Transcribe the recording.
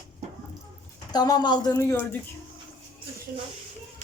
Tamam, aldığını gördük. Tut şunu.